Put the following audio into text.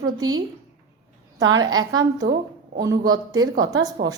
প্রতি তাঁর একান্ত অনুগত্যের কথা স্পষ্ট।